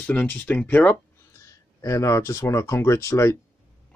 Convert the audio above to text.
An interesting pair up, and I just want to congratulate.